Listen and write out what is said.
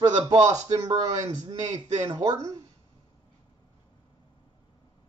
For the Boston Bruins, Nathan Horton.